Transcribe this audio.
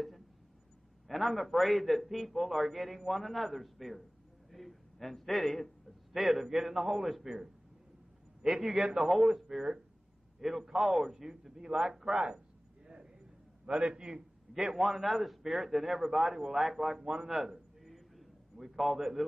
And I'm afraid that people are getting one another's spirit instead of getting the Holy Spirit. If you get the Holy Spirit, it'll cause you to be like Christ. But if you get one another's spirit, then everybody will act like one another. We call that little